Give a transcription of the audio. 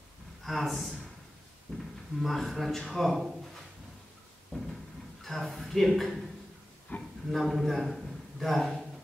از مخرج ها تفریق نموده در.